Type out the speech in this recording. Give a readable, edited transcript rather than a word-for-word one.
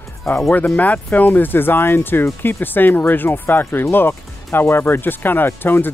Where the matte film is designed to keep the same original factory look, however, it just kind of tones it